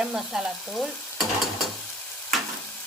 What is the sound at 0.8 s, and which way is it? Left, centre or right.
Stir, centre.